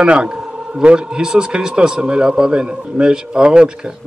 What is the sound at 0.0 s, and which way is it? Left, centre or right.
A man's voice, centre.